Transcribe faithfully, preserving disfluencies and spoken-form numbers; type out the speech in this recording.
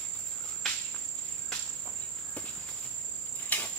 (no speech)